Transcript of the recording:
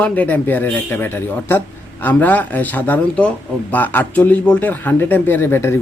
200 অ্যাম্পিয়ারের একটা ব্যাটারি, অর্থাৎ আমরা সাধারণত বা 48 ভোল্টের 100 অ্যাম্পিয়ারের ব্যাটারি।